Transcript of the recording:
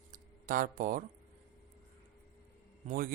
তারপর মুরগি।